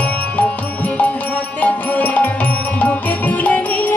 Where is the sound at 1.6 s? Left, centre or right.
Left.